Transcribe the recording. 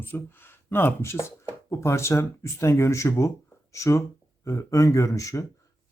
Ne yapmışız? Bu parçanın üstten görünüşü bu. Şu ön görünüşü.